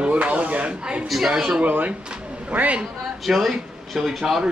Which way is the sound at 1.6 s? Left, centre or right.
Right.